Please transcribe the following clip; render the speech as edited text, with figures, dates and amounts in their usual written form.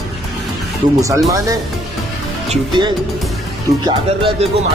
तू मुसलमान है, चूतिए, तू क्या कर रहा है? देखो।